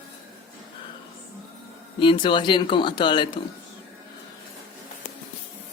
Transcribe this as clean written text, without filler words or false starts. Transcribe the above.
Między łazienką a toaletą.